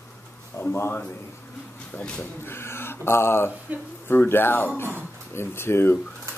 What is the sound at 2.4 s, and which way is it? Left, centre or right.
A man's voice, left.